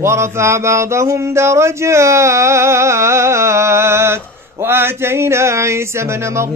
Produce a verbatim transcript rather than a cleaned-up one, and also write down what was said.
ورفع بعضهم درجات وآتينا عيسى ابن مريم.